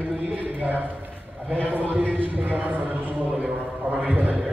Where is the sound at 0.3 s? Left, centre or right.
Right.